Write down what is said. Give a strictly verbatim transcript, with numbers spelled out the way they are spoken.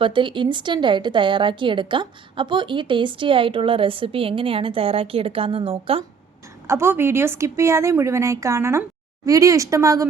എളുപ്പത്തിൽ ഇൻസ്റ്റൻ്റ് ആയിട്ട് തയ്യാറാക്കിയെടുക്കാം. അപ്പോൾ ഈ ടേസ്റ്റി ആയിട്ടുള്ള റെസിപ്പി എങ്ങനെയാണ് തയ്യാറാക്കിയെടുക്കാമെന്ന് നോക്കാം. അപ്പോൾ വീഡിയോ സ്കിപ്പ് ചെയ്യാതെ മുഴുവനായി കാണണം. വീഡിയോ ഇഷ്ടമാകും.